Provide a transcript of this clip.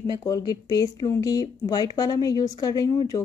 मैं Colgate paste लूँगी, white वाला मैं यूज़ कर रही हूँ जो।